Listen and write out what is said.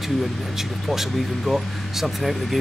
2 and should have possibly even got something out of the game.